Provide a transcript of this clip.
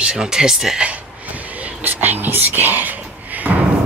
Just gonna test it. Because Amy's scared.